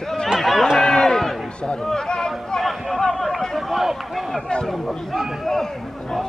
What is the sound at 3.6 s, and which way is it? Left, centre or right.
Speech, centre.